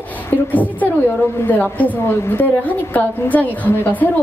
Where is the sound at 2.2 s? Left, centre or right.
Left.